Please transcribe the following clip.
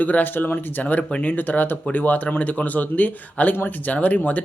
తెలుగు రాష్ట్రాల్లో మనకి జనవరి 12 తర్వాత పొడి వాతావరణం అనేది కొనసాగుతుంది. అలాగే మనకి జనవరి మొదటి